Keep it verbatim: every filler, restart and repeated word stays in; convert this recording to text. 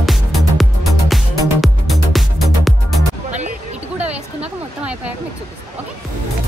మళ్ళీ ఇటు కూడా వేసుకున్నాక మొత్తం అయిపోయాక మీకు చూపిస్తాను. ఓకే.